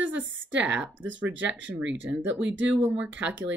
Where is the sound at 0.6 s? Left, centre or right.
Right.